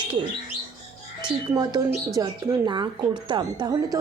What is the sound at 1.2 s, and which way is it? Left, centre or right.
A woman's voice, centre.